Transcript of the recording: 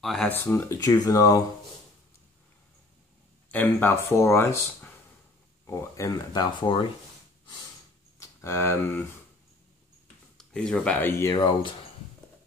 I have some juvenile M. Balfouris or M. Balfouri. These are about a year old.